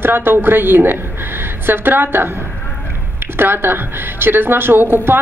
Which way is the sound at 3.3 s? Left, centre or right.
Right.